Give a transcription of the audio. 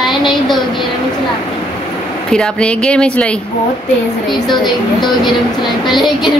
नहीं, दो गियर में चलाते। फिर आपने एक गियर में चलाई? बहुत तेज रेस। दो गियर में चलाई, पहले एक गियर।